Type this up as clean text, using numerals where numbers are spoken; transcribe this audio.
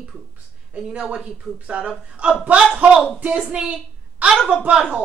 Poops. And you know what he poops out of? A butthole, Disney! Out of a butthole!